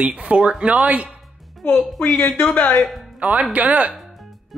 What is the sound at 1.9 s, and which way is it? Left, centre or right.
Speech, left.